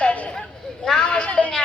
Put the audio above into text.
नाव असतं.